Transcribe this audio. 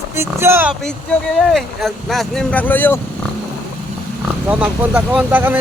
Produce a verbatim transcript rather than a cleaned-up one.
Video, video kini. Nas nimrak loyo. So magpunta-punta kami.